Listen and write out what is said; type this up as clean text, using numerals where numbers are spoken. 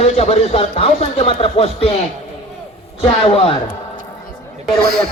च्या भरीनुसार धावसंख्या मात्र पोहोचते 4 वर.